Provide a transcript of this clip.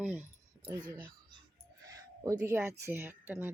ওই যে দেখো, ওইদিকে আছে একটা না।